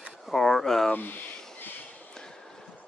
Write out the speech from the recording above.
Or